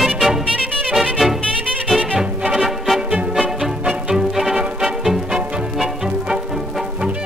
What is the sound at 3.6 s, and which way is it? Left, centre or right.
Music, centre.